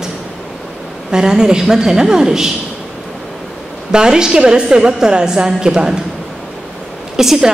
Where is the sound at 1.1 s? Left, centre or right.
Centre.